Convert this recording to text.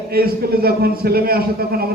এই স্কুলে যখন ছেলে মেয়ে আসে তখন আমরা।